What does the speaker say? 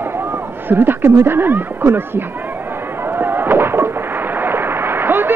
するだけ無駄なのよ、この試合。